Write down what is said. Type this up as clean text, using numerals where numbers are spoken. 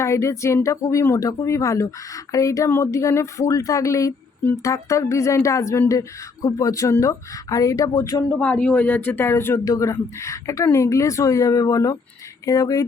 সাইডের চেনটা খুবই মোটা, খুবই ভালো। আর এইটার মধ্যিখানে ফুল থাকলেই থাক থাক ডিজাইনটা হাজব্যান্ডের খুব পছন্দ। আর এইটা প্রচণ্ড ভারী হয়ে যাচ্ছে, 13-14 গ্রাম, একটা নেকলেস হয়ে যাবে বলো। এরকম। এই।